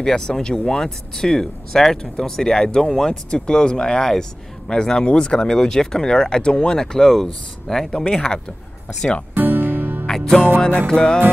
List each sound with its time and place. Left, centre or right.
0.0 s speech: centre
9.3 s music: right
10.0 s music: centre
10.9 s speech: centre